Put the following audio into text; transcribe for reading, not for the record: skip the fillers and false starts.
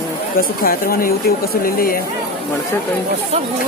કશું ખાતરવાનું એવું તેવું કશું લઈ લઈએ. મળશે કઈ?